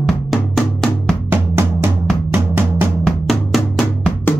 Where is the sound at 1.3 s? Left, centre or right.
Right.